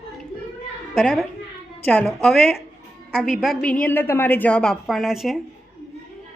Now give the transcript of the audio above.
બરાબર? ચાલો, હવે આ વિભાગ બીની અંદર તમારે જવાબ આપવાના છે.